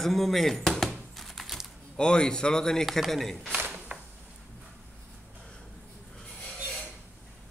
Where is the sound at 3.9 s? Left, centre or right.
Right.